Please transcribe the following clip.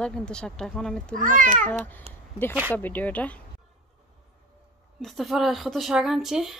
কিন্তু শাকটা এখন আমি তুলমু, তো আপনারা দেখউক্কা ভিডিওটা। দেখতা পাররা কত শাক আনছি,